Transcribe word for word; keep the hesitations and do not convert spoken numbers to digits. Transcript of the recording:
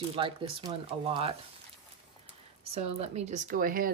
Do like this one a lot. So let me just go ahead.